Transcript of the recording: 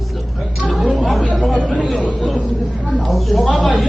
소가가.